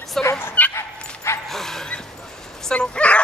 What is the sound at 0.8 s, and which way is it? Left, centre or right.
Dog, left.